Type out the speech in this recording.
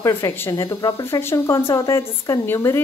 Fraction है। तो proper fraction कौन सा होता है? जिसका न्यूमरेटर।